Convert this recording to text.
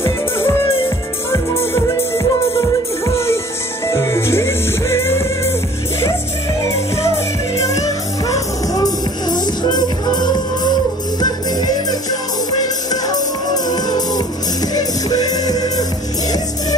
Behind, I'm wuthering, wuthering heights. It's clear, it's clear, I'm so cold. Let me in at your window. It's clear, it's clear.